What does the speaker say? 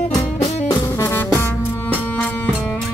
(no speech)